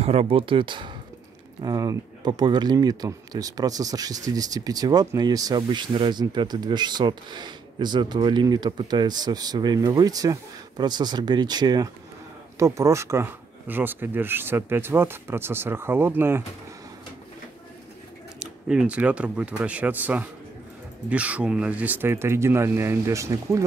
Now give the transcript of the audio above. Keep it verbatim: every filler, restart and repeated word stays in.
Работает э, по power лимиту. То есть процессор шестидесяти пяти ваттный, если обычный Ryzen пять две тысячи шестьсот из этого лимита пытается все время выйти, процессор горячее, то прошка жестко держит шестьдесят пять ватт, процессоры холодные, и вентилятор будет вращаться бесшумно. Здесь стоит оригинальный эй эм ди-шный кулер.